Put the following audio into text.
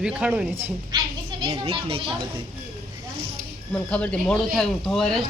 વિખાણું નથી. મેં વીખ નાખી બધી. મને ખબર છે મોડું થાય, હું ધોવા રહીશ.